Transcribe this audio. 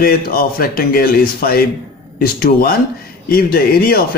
Breadth of rectangle is 5:1. If the area of